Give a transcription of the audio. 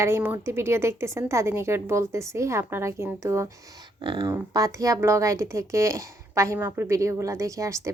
আর এই মুহূর্তে ভিডিও দেখতেছেন তাদের নিকট বলতেছি, আপনারা কিন্তু পাথিয়া ব্লগ আইডি থেকে ফাহিমাপুর ভিডিওগুলো দেখে আসতে।